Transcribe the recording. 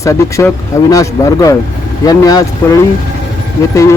अधीक्षक अविनाश बारगळ यांनी आज परळी येथे.